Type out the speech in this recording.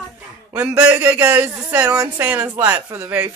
When Booga goes to sit on Santa's lap for the very